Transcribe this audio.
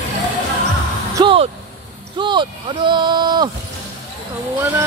Shoot! Shoot! Aduh. Kamu mana?